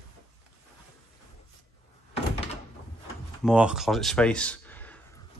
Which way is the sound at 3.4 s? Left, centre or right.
Centre.